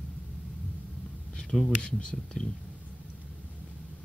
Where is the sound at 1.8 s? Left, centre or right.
Left.